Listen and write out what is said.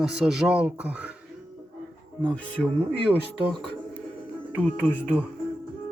На сажалках, на всьому. І ось так тут ось до.